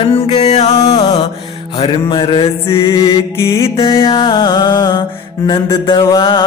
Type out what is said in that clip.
बन गया हर मरज की दया नंद दवा।